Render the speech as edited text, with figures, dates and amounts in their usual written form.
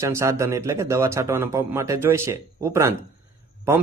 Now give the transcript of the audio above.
સાધન એટલે કે દવા છાંટવાના પંપ માટે જોઈશે. ઉપરાંત પંપ.